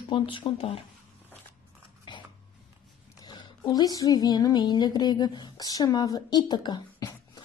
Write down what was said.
Pontos contar. Ulisses vivia numa ilha grega que se chamava Ítaca.